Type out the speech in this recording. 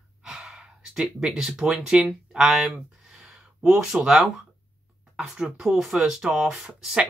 It's a bit disappointing. Walsall, though, after a poor first half, second